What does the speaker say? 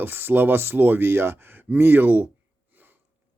Славословия миру.